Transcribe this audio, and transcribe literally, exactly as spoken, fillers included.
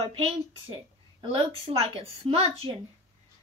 I painted. It looks like a smudging.